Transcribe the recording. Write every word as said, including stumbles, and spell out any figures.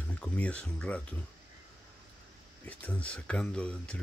Me comí hace un rato. Están sacando de entre